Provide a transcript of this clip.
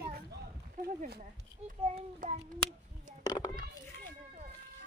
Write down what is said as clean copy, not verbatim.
कहाँ खेलना है?